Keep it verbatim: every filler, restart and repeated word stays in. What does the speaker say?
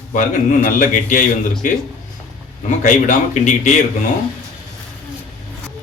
பாருங்கள், இன்னும் நல்லா கெட்டியாகி வந்திருக்கு. நம்ம கைவிடாமல் கிண்டிக்கிட்டே இருக்கணும்.